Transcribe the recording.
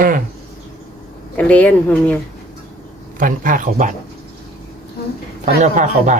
ก็เลยอั่นหูเมีย ฝันพาเขาบ้าน ฝันว่าพาเขาบ้าน